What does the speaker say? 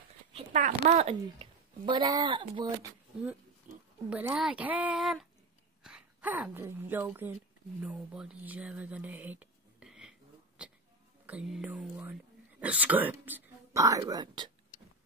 Hit that button. But I can. I'm just joking. Nobody's ever gonna hit. 'Cause no one escapes pirate.